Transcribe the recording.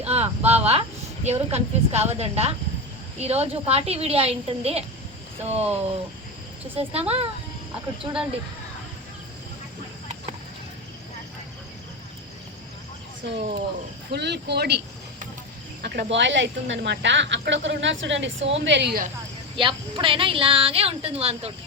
బావా, ఎవరు కన్ఫ్యూజ్ కావద్దండా. ఈరోజు పార్టీ వీడియో ఉంటుంది. సో చూసేస్తామా? అక్కడ చూడండి. సో ఫుల్ కోడి అక్కడ బాయిల్ అవుతుందనమాట. అక్కడ ఒకరు ఉన్నారు చూడండి, సోంబేరిగా, ఎప్పుడైనా ఇలాగే ఉంటుంది వానితో.